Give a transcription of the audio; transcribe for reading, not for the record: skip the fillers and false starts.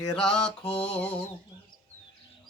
রাখো।